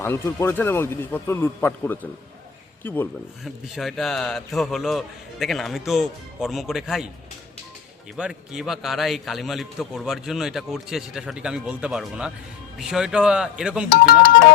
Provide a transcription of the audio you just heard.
ভাঙচুর করেছেন এবং জিনিসপত্র লুটপাট করেছেন, কি বলবেন? বিষয়টা তো হলো, দেখেন আমি তো কর্ম করে খাই। এবার কে বা কারা এই কালিমালিপ্ত করবার জন্য এটা করছে সেটা সঠিক আমি বলতে পারবো না। বিষয়টা এরকম কিছু না।